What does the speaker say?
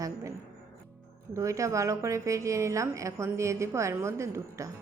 থাকবেন। দইটা ভালো করে ফেটিয়ে নিলাম। এখন দিয়ে দিব এর মধ্যে দুধটা।